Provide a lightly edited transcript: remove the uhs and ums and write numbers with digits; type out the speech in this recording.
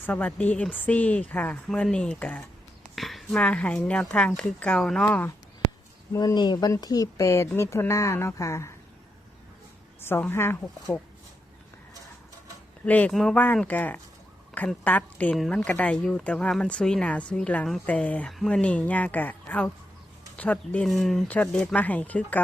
สวัสดี FC ค่ะ เมื่อนี้ก็ มาให้แนวทางคือเก่าเนาะ เมื่อนี้วันที่8มิถุนายนเนาะค่ะ2566เลขเมื่อวานก็ คันตัดเด่นมันก็ได้อยู่แต่ว่ามันซุยหน้าซุยหลังแต่เมื่อนี้ย่าก็เอา ช็อตเด่นช็อตเด็ดมาให้คือเก่า